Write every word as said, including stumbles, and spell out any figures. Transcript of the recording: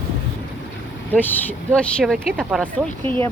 Дощ, дощовики та парасольки є.